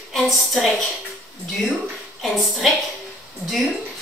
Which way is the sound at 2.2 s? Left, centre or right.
Centre.